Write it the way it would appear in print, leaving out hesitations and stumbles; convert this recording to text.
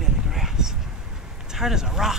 Bed of grass. It's hard as a rock.